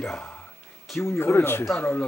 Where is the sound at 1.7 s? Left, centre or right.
Left.